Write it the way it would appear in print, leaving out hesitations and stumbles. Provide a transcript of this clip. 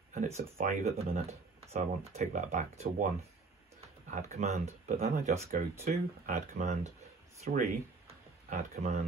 And it's at 5 at the minute, so I want to take that back to 1. Add command. But then I just go 2, add command, 3, add command.